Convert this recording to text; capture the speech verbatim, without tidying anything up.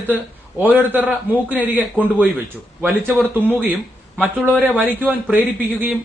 ഓരോരുത്തരുടെ മൂക്കിനരികെ കൊണ്ടുപോയി വെച്ചു. വലിച്ചവർ തുമ്മുകയും മറ്റുള്ളവരെ വലിക്കുവാൻ പ്രേരിപ്പിക്കുകയും.